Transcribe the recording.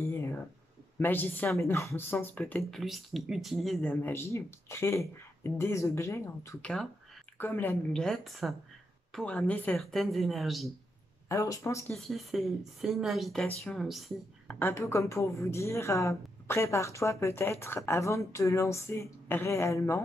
Magicien, mais dans le sens peut-être plus qui utilise la magie, ou qui crée des objets en tout cas, comme l'amulette, pour amener certaines énergies. Alors je pense qu'ici c'est une invitation aussi, un peu comme pour vous dire, prépare-toi peut-être avant de te lancer réellement.